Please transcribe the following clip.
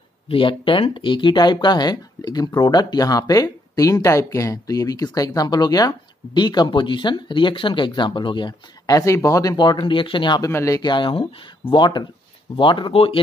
Reactant एक ही type का है लेकिन प्रोडक्ट यहाँ पे तीन टाइप के हैं, तो ये भी किसका एग्जाम्पल हो गया, डीकम्पोजिशन रिएक्शन का एग्जाम्पल हो गया। ऐसे ही बहुत इंपॉर्टेंट रिएक्शन यहाँ पे मैं लेके आया हूं, वाटर। वाटर को।